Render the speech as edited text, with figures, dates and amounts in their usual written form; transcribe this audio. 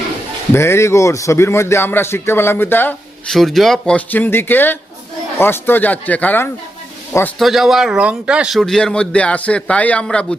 Very good. ছবির মধ্যে আমরা শিখতে পারলাম এটা সূর্য পশ্চিম দিকে অস্ত যাচ্ছে, কারণ অস্ত যাওয়ার রংটা সূর্যের মধ্যে আসে, তাই আমরা।